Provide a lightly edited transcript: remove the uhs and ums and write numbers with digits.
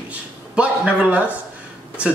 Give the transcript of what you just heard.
But nevertheless,